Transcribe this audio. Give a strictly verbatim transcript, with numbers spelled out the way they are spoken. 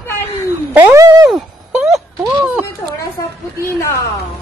पानी, ओ उसमें थोड़ा सा पुदीना।